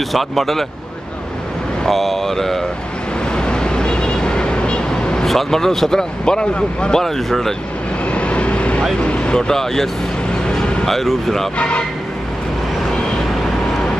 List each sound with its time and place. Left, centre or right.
0.1 s speech: centre
1.9 s speech: centre
3.3 s vehicle: left
5.2 s speech: centre; by 7.0 s left
7.0 s speech: centre
8.1 s vehicle: left
9.0 s speech: left
9.5 s speech: centre
10.9 s speech: centre
11.5 s speech: left